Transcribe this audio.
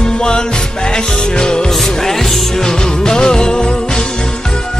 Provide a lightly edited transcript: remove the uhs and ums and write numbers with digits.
Someone special, special. Oh.